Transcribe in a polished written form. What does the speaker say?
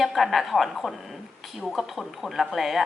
ยบกันนะถอนขนคิ้วกับถอนขนรักแร้อะ